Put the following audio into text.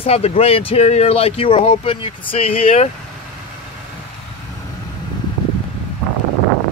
Have the gray interior like you were hoping, you can see here.